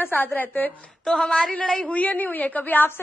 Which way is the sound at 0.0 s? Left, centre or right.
Left.